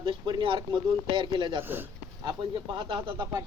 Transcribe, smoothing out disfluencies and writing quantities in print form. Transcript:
दशपर्णी अर्कमधून तयार केलं जातं. आपण जे पाहत आहात आता.